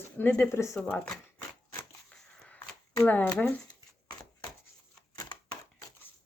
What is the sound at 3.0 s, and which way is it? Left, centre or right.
Speech, left.